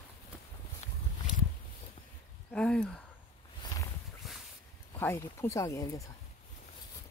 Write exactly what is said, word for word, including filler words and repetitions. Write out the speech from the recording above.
아유, 과일이 풍성하게 열려서.